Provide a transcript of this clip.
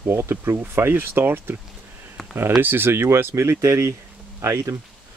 Waterproof fire starter. This is a US military item.